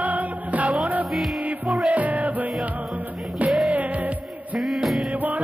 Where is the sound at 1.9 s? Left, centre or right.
Right.